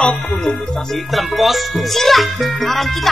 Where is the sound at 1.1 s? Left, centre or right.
Centre.